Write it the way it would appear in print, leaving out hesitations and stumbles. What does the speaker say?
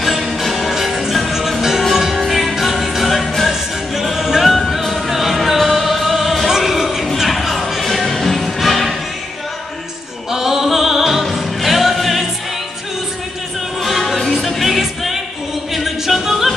No, no, no, no. Oh, elephants ain't too swift as a rule, but he's the biggest flame fool in the jungle of